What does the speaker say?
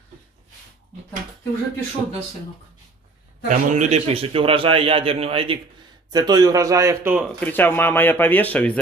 Отак. Ти вже пішов, да, синок? Так що Там он люди пишуть, угрожає ядерним. Айдік. Це той угрожає, хто кричав: "Мама, я повішаюсь".